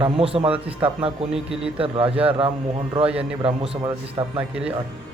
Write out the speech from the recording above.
ब्राह्मो समाजाची स्थापना कोणी केली? तर राजा राम मोहन रॉय यांनी ब्राह्मो समाजाची स्थापना केली.